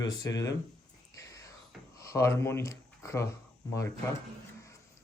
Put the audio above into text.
Gösterelim. Harmonika marka.